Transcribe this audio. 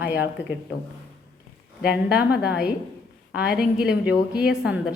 അയാൾക്ക് കിട്ടും. രണ്ടാമതായി, ആരെങ്കിലും രോഗിയെ.